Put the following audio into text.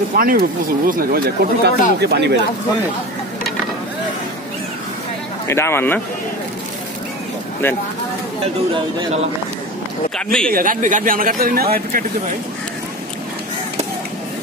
পানি প্রচুর, বুঝ না কটু কাছে মুখে পানি বেরোয়। এটা আমার না, দেন কাটবি কাটবি কাটবি, আমরা কাটতে না। কাটতে ভাই।